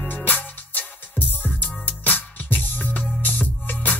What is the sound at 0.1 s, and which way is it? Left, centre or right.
Music, left.